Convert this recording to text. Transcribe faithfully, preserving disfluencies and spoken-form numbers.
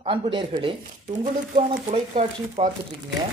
அன்பு நேர்களே, உங்களுக்கான தொலைக்காட்சி பார்த்துட்டு இருக்கீங்க.